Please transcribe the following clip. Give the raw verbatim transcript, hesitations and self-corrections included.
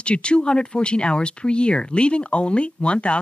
To two hundred fourteen hours per year, leaving only one thousand.